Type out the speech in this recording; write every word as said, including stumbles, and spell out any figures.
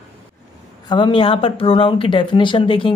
अब हम यहाँ पर प्रोनाउन की डेफिनेशन देखेंगे।